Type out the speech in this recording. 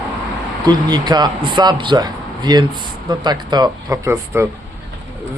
Górnika Zabrze, więc no tak to po prostu.